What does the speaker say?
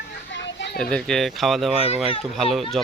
এদেরকে খাওয়া দাওয়া এবং একটু ভালো যত্ন।